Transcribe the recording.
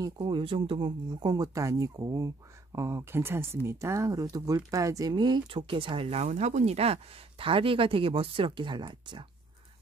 이고 요 정도면 무거운 것도 아니고 괜찮습니다. 그리고 또 물 빠짐이 좋게 잘 나온 화분이라 다리가 되게 멋스럽게 잘 나왔죠.